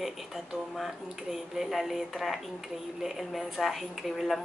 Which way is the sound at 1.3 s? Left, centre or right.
Centre.